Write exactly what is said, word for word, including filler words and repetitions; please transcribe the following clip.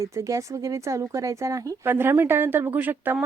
Gas वगैरे चालू करायचा नाही. पंधरा मिनिटानंतर बघू शकता.